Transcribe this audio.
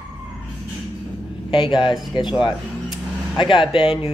Hey guys, guess what? I got a brand new